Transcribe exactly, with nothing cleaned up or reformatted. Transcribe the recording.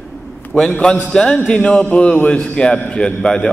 When Constantinople was captured by the